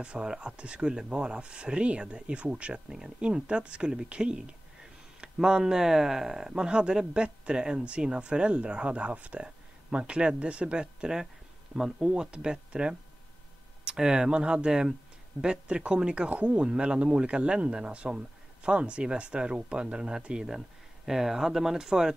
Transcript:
För att det skulle vara fred i fortsättningen, inte att det skulle bli krig. Man hade det bättre än sina föräldrar hade haft det. Man klädde sig bättre, man åt bättre, man hade bättre kommunikation mellan de olika länderna som fanns i västra Europa under den här tiden. Hade man ett företag